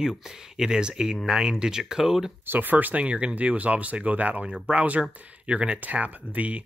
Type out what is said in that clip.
It is a 9-digit code. So first thing you're going to do is obviously go that on your browser. You're going to tap the